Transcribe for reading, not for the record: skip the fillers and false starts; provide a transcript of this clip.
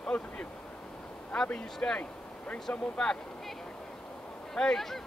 Both of you. Abby, you stay. Bring someone back. Paige.